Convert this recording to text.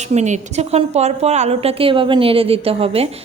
Minute. কিছুক্ষণ পর পর আলুটাকে এভাবে নেড়ে দিতে হবে।